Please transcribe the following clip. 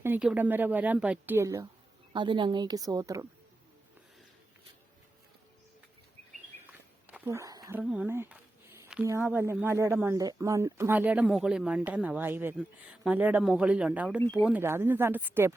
എനിക്കിവിടം വരെ വരാൻ പറ്റിയല്ലോ, അതിനങ്ങേക്ക് സ്തോത്രം. അപ്പോൾ ഇറങ്ങുവാണേ. ഇനി ആ മലയുടെ മുകളിൽ മണ്ടെന്നാ വായി വരുന്നത്, മലയുടെ മുകളിലുണ്ട്. അവിടെ നിന്ന് പോകുന്നില്ല. അതിന് താണ്ട് സ്റ്റെപ്പ്.